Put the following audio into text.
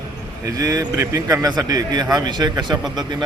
हे जे ब्रीफिंग करण्यासाठी की हा विषय कशा पद्धतीनं.